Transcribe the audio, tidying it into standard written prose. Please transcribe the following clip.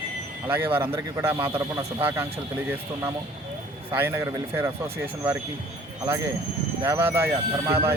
అలాగే వారందరికీ కూడా మా తరపున శుభాకాంక్షలు తెలియజేస్తున్నాము. సాయినగర్ వెల్ఫేర్ అసోసియేషన్ వారికి, అలాగే దేవాదాయ ధర్మాదాయ.